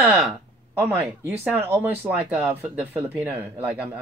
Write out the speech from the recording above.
Oh my, you sound almost like the Filipino. Like I'm.